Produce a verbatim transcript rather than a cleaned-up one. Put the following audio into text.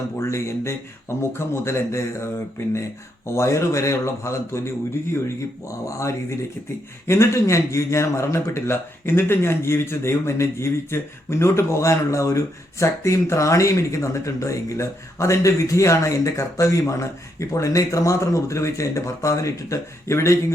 പൊള്ളി എൻ്റെ മുഖം മുതൽ എൻ്റെ ഏഹ്, പിന്നെ വയറ് വരെയുള്ള ഭാഗം തൊലി ഉരുകി ഒഴുകി ആ- ആ രീതിയിലേക്ക് എത്തി. എന്നിട്ടും ഞാൻ ജീവി ഞാൻ മരണപ്പെട്ടില്ല. എന്നിട്ടും ഞാൻ ജീവിച്ച് ദൈവം എന്നെ ജീവിച്ച് മുന്നോട്ട് പോകാനുള്ള ഒരു ശക്തിയും ത്രാണിയും എനിക്ക് തന്നിട്ടുണ്ട് എങ്കിൽ അതെൻ്റെ വിധിയാണ്, എൻ്റെ കർത്തവ്യമാണ്. ഇപ്പോൾ എന്നെ ഇത്രമാത്രം ഉപദ്രവിച്ച് എൻ്റെ ഭർത്താവിനെ ഇട്ടിട്ട് എവിടേക്കെങ്കിലും.